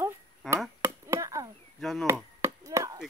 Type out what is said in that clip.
¿Ah? No. Ya no. No.